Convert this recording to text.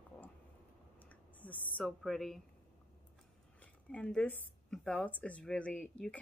This is so pretty. And this belt is really, you